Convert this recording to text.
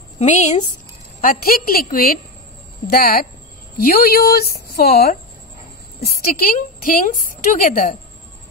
Means a thick liquid that you use for sticking things together.